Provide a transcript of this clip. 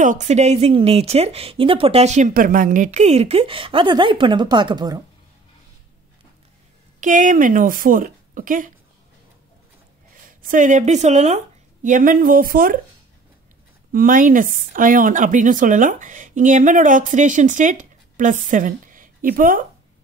Oxidising nature இந்த potassium பெர்மாங்கனேட்க்கு இருக்குது. அதை தான் இப்போ நம்ம பார்க்க போகிறோம். KMnO4. Okay, so இது எப்படி சொல்லலாம்? MnO4 minus ion அப்படின்னு சொல்லலாம். இங்கே எம்எனோட oxidation state +7. இப்போது